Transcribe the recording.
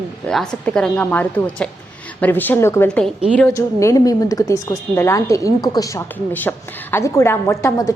ఆసక్తికరంగా మారుతూ వచ్చాయి. మరి విషయంలోకి వెళ్తే ఈరోజు నేను మీ ముందుకు తీసుకొస్తుంది ఎలా అంటే ఇంకొక షాకింగ్ విషయం. అది కూడా మొట్టమొదటి.